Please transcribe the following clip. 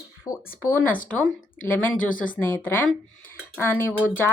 ಸ್ಪೂನಷ್ಟು lemon juice ಸ್ನೇಹಿತರೆ. ನೀವು.